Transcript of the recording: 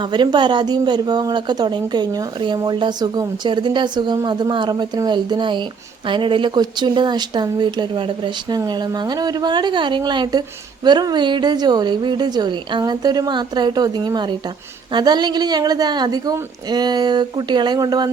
അവരും പരാതിയും പരിഭവങ്ങളൊക്കെ തുടങ്ങിക്കഴിഞ്ഞു. റിയമോളുടെ അസുഖവും ചെറുതിന്റെ അസുഖം അത് മാറുമ്പോഴത്തേനും വലുതിനായി, അതിനിടയിൽ കൊച്ചുവിന്റെ നഷ്ടം, വീട്ടിലൊരുപാട് പ്രശ്നങ്ങളും, അങ്ങനെ ഒരുപാട് കാര്യങ്ങളായിട്ട് വെറും വീട് ജോലി വീട് ജോലി അങ്ങനത്തെ ഒരു മാത്രമായിട്ട് ഒതുങ്ങി മാറിയിട്ടാണ്. അതല്ലെങ്കിൽ ഞങ്ങളിത് അധികവും കുട്ടികളെയും കൊണ്ട് വന്ന്.